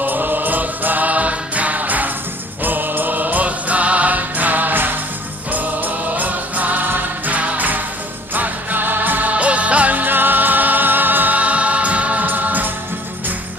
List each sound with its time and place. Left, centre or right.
0.0 s music: right
9.3 s music: right